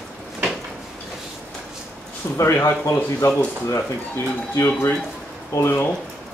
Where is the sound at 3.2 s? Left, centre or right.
Left.